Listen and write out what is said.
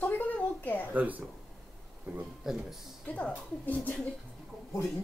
飛び込みも OK。大丈夫ですよ。大丈夫です。出たらいいんじゃね。俺。